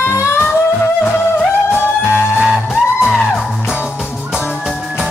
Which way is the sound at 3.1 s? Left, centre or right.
Centre.